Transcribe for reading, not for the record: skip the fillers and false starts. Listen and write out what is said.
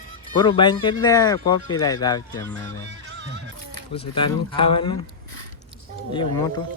પૂરું બંધ કરી દે, કોપીરાઇટ આવશે અમારે. પૂછું તારે નહીં ખાવાનું એવું મોટું.